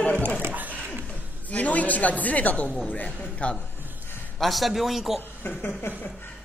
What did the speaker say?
胃の位置がずれたと思う俺、多分。明日病院行こう。